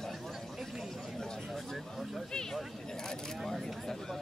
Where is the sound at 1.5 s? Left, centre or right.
Centre.